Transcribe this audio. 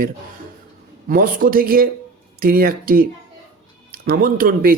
Moscow থেকে তিনি একটি আমন্ত্রণ পেয়েছিলেন।